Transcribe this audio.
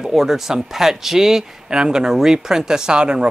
I've ordered some PETG, and I'm going to reprint this out and